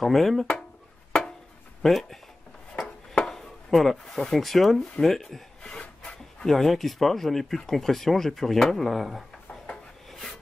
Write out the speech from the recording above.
Quand même. Mais voilà, ça fonctionne, mais il n'y a rien qui se passe. Je n'ai plus de compression, j'ai plus rien. Là.